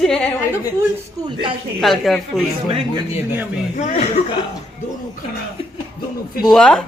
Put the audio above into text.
একদম ফুল স্কুল কাল থেকে। কালকে আর ফুল। বুয়া।